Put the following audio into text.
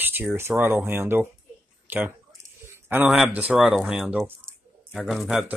To your throttle handle. Okay. I don't have the throttle handle. I'm going to have to